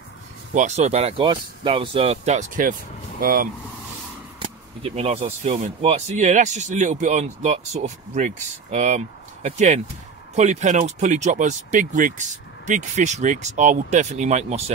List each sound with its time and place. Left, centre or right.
0.6 s speech: right
4.4 s speech: right